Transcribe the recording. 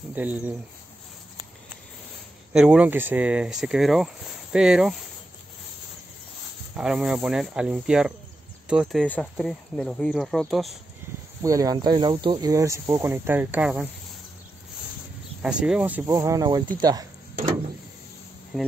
Del bulón que se quebró, pero ahora me voy a poner a limpiar todo este desastre de los vidrios rotos. Voy a levantar el auto y voy a ver si puedo conectar el cardan. Así vemos si podemos dar una vueltita en el